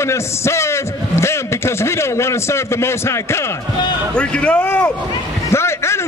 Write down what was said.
To serve them because we don't want to serve the Most High God. Bring it out! Thy